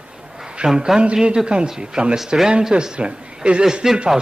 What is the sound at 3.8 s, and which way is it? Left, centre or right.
Speech, centre.